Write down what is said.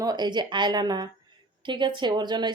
এই যে আয়লানা, ঠিক আছে, ওর জন্য।